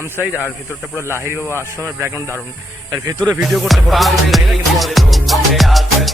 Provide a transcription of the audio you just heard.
Side আর ভেতরটা পুরো লাহিড়ী বাবা আশ্রমের ব্যাকগ্রাউন্ড দারুণ। আর ভেতরে ভিডিও করতে পারবো না, কিন্তু।